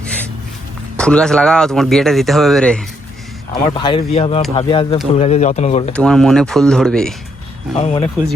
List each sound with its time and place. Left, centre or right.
0.9 s speech: centre
3.5 s speech: centre
5.9 s speech: centre
7.8 s speech: left